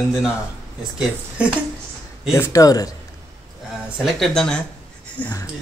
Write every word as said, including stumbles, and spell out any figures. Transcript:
வந்து நான் escape. Left ஆகுறாரு. செலக்டட் தானே?